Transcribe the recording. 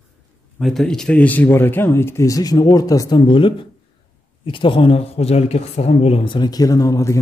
Mana yerda ikkita eshik bor ekan, ikkita eshik shuni o'rtasidan bo'lib ikkita xona xo'jalikka qilsa ham bo'ladi. Masalan, kelin oladigan.